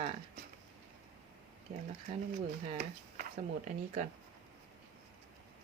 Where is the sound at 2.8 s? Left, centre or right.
Right.